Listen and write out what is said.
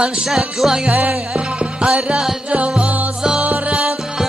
شکوه رنج و آزارم.